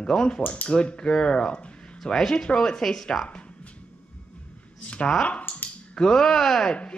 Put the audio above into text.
Going for it. Good girl. So as you throw it, say stop. Stop. Good.